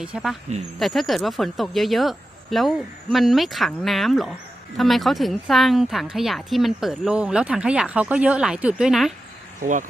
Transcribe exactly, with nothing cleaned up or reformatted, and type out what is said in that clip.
ใช่ปะ อืม แต่ถ้าเกิดว่าฝนตกเยอะๆ แล้วมันไม่ขังน้ำเหรอทำไมเขาถึงสร้างถังขยะที่มันเปิดโล่ง แล้วถังขยะเขาก็เยอะหลายจุดด้วยนะ เพราะว่า